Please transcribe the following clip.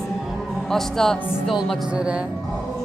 Başta sizde olmak üzere.